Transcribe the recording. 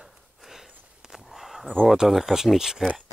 Вот она, космическая.